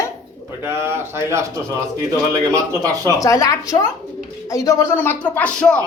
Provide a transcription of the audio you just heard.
ওইটা চাইলে 800, আজকে ঈদ অফার লাগে মাত্র 500। চাইলে 800, ঈদ অফার জন্য মাত্র 500।